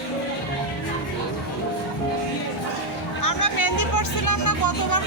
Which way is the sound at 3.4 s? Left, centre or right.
Left.